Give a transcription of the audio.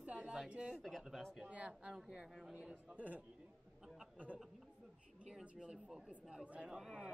Saw that too. Like, Forget the basket. Yeah, I don't care. I don't need it. Kieran's really focused now. He's like,